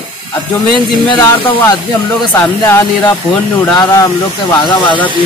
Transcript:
अब जो मेन जिम्मेदार था वो आदमी हम लोग के सामने आ नहीं रहा, फोन नहीं उठा रहा, हम लोग के भागा भागा।